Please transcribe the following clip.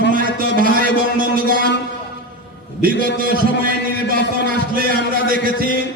সম্মানিত ভাই এবং বন্ধুগণ, বিগত সময়ে নির্বাচন আসলে আমরা দেখেছি।